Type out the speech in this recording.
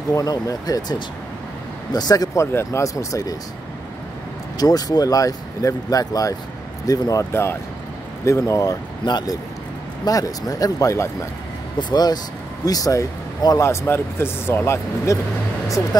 Going on, man. Pay attention. Now, second part of that, man, I just want to say this. George Floyd life and every black life, living or die, living or not living, matters, man. Everybody's life matters. But for us, we say our lives matter because this is our life and we live in it. So with that